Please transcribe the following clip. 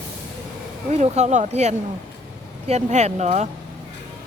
อุ้ยดูเขาหล่อเทียน เทียนแผ่นเหรอ?